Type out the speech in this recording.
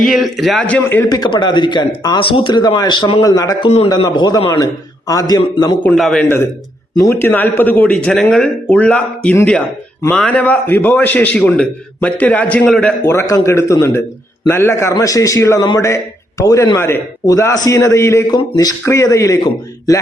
കയ്യിൽ രാജ്യം ഏൽപ്പിക്കപ്പെടാതിരിക്കാൻ ആസൂത്രിതമായ ശ്രമങ്ങൾ നടക്കുന്നുണ്ടെന്ന ബോധമാണ് ആദ്യം നമുക്കുണ്ടാവേണ്ടത്. 140 കോടി ജനങ്ങൾ ഉള്ള ഇന്ത്യ മാനവ വിഭവശേഷി കൊണ്ട് മറ്റ് രാജ്യങ്ങളുടെ ഉറക്കം കെടുത്തുന്നുണ്ട്. നല്ല കർമ്മശേഷിയുള്ള നമ്മുടെ പൗരന്മാരെ ഉദാസീനതയിലേക്കും നിഷ്ക്രിയതയിലേക്കും.